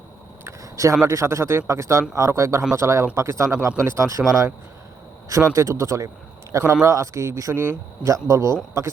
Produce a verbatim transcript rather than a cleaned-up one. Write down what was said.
সেই হামলাটির সাথে সাথে পাকিস্তান আরও কয়েকবার হামলা চালায় এবং পাকিস্তান এবং আফগানিস্তান সীমানায় সীমান্তে যুদ্ধ চলে। এখন আমরা আজকে এই বিষয় নিয়ে যা বলবো। পাকিস্তান।